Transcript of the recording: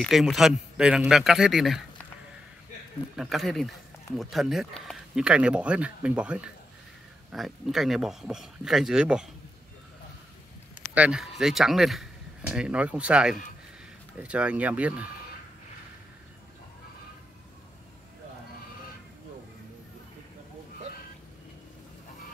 Cây một thân, đây đang cắt hết đi này. Đang cắt hết đi này. Một thân hết. Những cây này bỏ hết này, mình bỏ hết. Đấy, những cây này bỏ, những cây dưới bỏ. Đây này, giấy trắng đây này. Đấy, nói không sai này. Để cho anh em biết này.